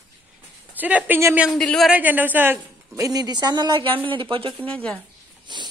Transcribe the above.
Sudah, pinjam yang di luar aja, ndak usah ini di sana lagi, ambilnya di pojok ini aja.